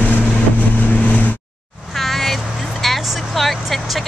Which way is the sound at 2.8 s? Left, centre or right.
Centre.